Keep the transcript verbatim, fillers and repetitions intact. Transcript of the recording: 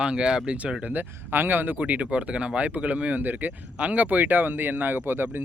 வாங்க அப்படின்னு சொல்லிட்டு வந்து அங்கே வந்து கூட்டிகிட்டு போகிறதுக்கான வாய்ப்புகளுமே வந்து இருக்குது. அங்கே போயிட்டா வந்து என்ன ஆக போகுது அப்படின்னு.